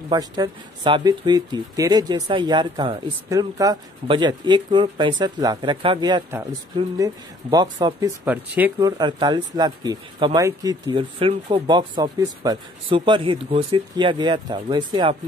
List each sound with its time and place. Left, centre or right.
0.1 s speech: centre